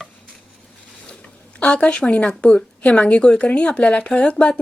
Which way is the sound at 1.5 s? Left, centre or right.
Left.